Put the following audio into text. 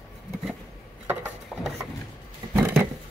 (no speech)